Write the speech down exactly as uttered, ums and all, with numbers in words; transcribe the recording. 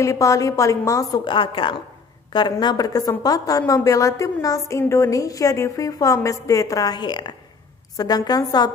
Lilipaly paling masuk akal karena berkesempatan membela timnas Indonesia di FIFA Matchday terakhir. Sedangkan satu